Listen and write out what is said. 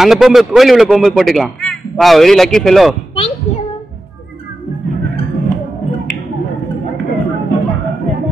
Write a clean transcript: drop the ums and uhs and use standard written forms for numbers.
அங்கே போகும்போது கோயில் உள்ள போகும்போது போட்டுக்கலாம். வா, very lucky fellow. Thank you.